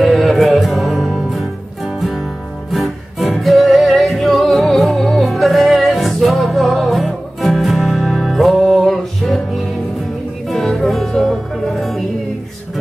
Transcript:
Geniu Brezovo, volšebník rozochvených.